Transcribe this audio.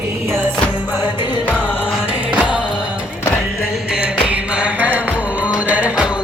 അസ്വദിൽ മാറടാ. കള്ളൽ നബി മഹമൂദർ.